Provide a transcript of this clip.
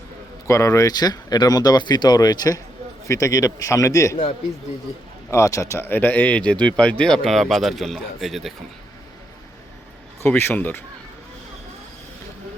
করা রয়েছে। এটার মধ্যে আবার ফিতাও রয়েছে। ফিতা কি এটা সামনে দিয়ে? না, পিস দিয়ে জি। আচ্ছা আচ্ছা, এটা এই যে দুই পাশ দিয়ে আপনারা বাঁধার জন্য। এই যে দেখুন, খুবই সুন্দর।